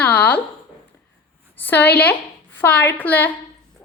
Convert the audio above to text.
Al. Söyle. Farklı.